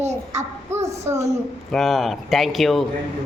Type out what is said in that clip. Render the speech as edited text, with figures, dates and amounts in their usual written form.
Appu Sonu. Thank you.